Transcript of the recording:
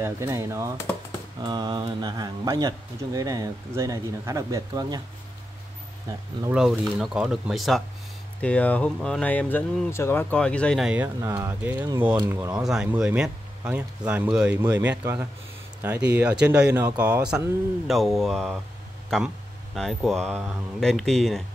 Cái này nó là hàng bãi Nhật. Nói chung cái này dây này thì nó khá đặc biệt các bác nhé. Đấy, lâu lâu thì nó có được mấy sợi. Thì hôm nay em dẫn cho các bác coi cái dây này á, là cái nguồn của nó dài 10 m các bác nhé, dài 10 m các bác. Đấy, thì ở trên đây nó có sẵn đầu cắm đấy của Denki này.